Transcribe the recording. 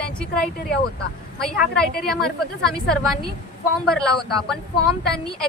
त्यांची क्रायटेरिया होता. मग ह्या क्रायटेरियामार्फतच आम्ही सर्वांनी फॉर्म भरला होता, पण फॉर्म त्यांनी.